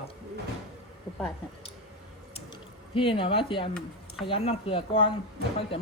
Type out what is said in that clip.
กูปาดน่ะ พี่นะว่าสิอันขยันน้ำเกลือก่อนเดี๋ยวค่อยจะ